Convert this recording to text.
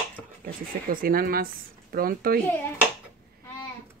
Que así se cocinan más pronto y